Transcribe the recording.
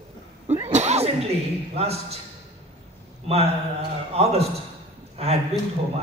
Recently, last August, I had been to home.